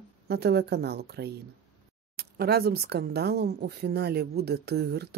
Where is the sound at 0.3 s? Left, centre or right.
Right.